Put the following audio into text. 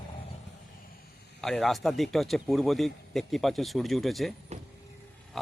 আর এই রাস্তার দিকটা হচ্ছে পূর্ব দিক, দেখতেই পাচ্ছেন সূর্য উঠেছে।